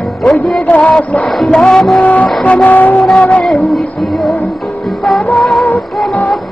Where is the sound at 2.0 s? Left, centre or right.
Left.